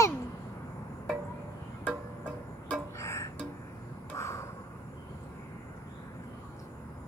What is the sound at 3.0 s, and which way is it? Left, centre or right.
Music, left.